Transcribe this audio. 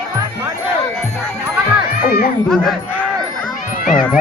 โอ้ยดูครับ